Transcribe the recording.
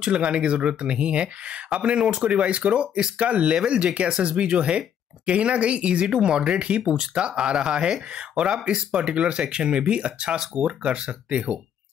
लगाने की जरूरत नहीं है, अपने नोट्स को रिवाइज करो। इसका लेवल JKSSB जो है कहीं ना कहीं easy to moderate ही पूछता आ रहा है और आप इस पर्टिकुलर सेक्शन में भी अच्छा स्कोर कर सकते हो।